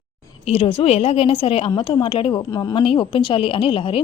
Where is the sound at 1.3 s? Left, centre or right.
Left.